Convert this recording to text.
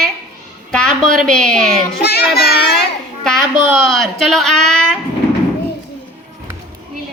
કાબર બેન. શું કહેવાય ભાઈ? કાબર. ચલો, આ.